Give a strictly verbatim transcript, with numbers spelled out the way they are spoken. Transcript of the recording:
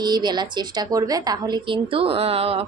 বেলার চেষ্টা করবে, তাহলে কিন্তু।